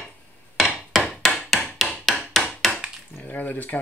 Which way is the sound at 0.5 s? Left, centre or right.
Centre.